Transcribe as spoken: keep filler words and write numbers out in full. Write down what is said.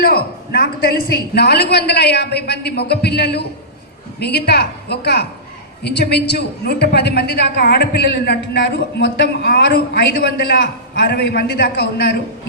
లో నాకు తెలిసి నాలుగు వందల యాభై మంది మగపిల్లలు, మిగతా ఒక ఇంచుమించు నూట పది మంది దాకా ఆడపిల్లలు ఉన్నట్టున్నారు. మొత్తం ఆరు ఐదు వందల అరవై మంది దాకా ఉన్నారు.